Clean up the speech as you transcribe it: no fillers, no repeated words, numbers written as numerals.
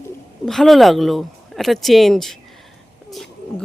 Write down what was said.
ভালো লাগলো, একটা চেঞ্জ।